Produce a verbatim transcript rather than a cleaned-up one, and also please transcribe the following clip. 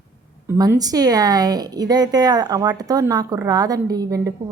మంచి ఇదైతే వాటితో నాకు రాదండి వెండి పువ్వు.